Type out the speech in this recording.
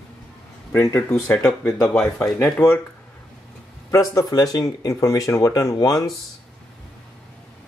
Printer to set up with the Wi-Fi network. Press the flashing information button once.